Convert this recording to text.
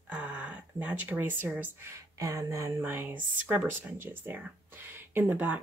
magic erasers, and then my scrubber sponges there. In the back.